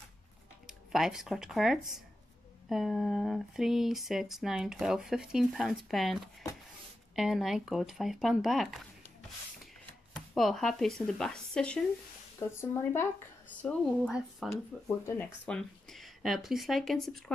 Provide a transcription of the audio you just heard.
5 scratch cards. 3, 6, 9, 12, 15 pounds spent, and I got £5 back. Well, happy it's not the best session. Got some money back, so we'll have fun with the next one. Please like and subscribe.